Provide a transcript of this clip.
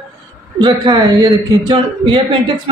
रखा है। ये देखिए, ये पेंटेक्स।